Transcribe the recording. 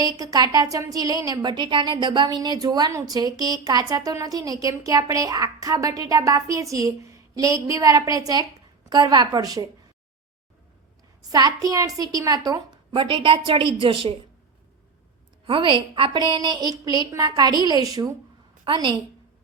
એક કાંટા ચમચી લઈને બટેટાને દબાવીને જોવાનું છે કે કાચા તો નથી ને, કેમ કે આપણે આખા બટેટા બાફીએ છીએ એટલે એક બે વાર આપણે ચેક કરવા પડશે. 7થી 8 સીટીમાં તો બટેટા ચડી જ જશે. હવે આપણે એને એક પ્લેટમાં કાઢી લઈશું અને